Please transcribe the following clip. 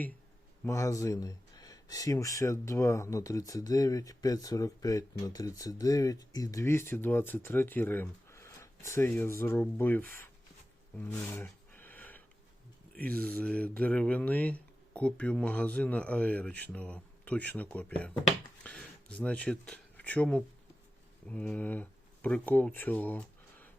Магазини 7,62 на 39, 5,45 на 39 і 223 рем. Це я зробив із деревини копію магазина аерочного. Точна копія. Значить, в чому прикол цього?